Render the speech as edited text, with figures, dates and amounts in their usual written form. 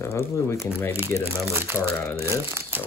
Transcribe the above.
So hopefully we can maybe get a numbered card out of this.